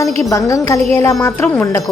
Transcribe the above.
భంగం కలిగేలా మాత్రం ఉండకు.